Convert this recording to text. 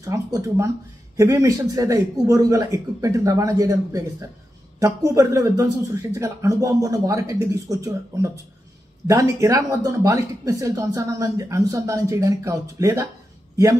Transport విమానం heavy machines లేదా ఎక్కువ బరువు గల ఎక్విప్మెంట్ని రవాణా చేయడానికి ఉపయోగిస్తారు. తక్కువ పరిధిలో విధ్వంసం సృష్టించగల అణుబాంబు ఉన్న వార్ హెడ్ తీసుకొచ్చి ఉండొచ్చు. దాన్ని ఇరాన్ వద్ద ఉన్న బాలిస్టిక్ మిసైల్తో అనుసంధానం చేయడానికి కావచ్చు, లేదా.